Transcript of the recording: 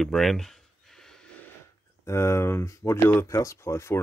Good brand. Modular power supply, 4.